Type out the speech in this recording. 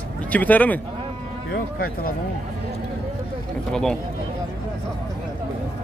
Ikki bitarimi? Yo'q, qaytaladым. Qaytaladon.